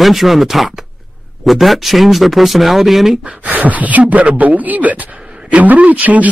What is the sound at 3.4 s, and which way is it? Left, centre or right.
Speech, right.